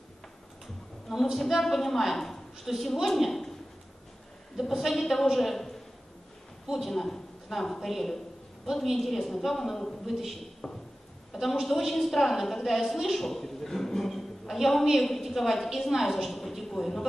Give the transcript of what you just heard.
Но мы всегда понимаем, что сегодня, да посади того же Путина к нам в Карелию. Вот мне интересно, как он его вытащит. Потому что очень странно, когда я слышу, а я умею критиковать и знаю, за что критикую, но